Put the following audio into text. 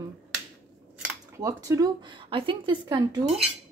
Work to do. I think this can do.